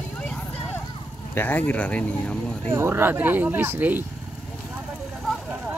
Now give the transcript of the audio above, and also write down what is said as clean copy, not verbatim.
Bag రా రే నీ అమ్మ రే. ఎవర్రా అది రే? ఇంగ్లీష్ రే.